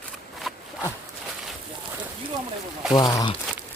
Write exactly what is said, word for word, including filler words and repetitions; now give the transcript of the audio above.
와.